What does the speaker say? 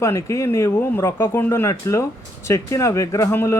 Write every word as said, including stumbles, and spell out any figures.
పనికి నీవు మ్రొక్కకుండునట్లు చెక్కిన విగ్రహములు.